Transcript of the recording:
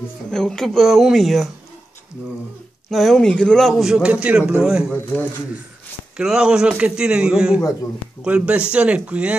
È un mio. No. No, è un mio, quello là con fiocchettine blu, eh. Quello là con fiocchettine di quel bestione qui, eh.